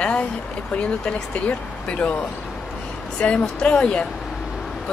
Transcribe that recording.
Exponiéndote al exterior, pero se ha demostrado ya.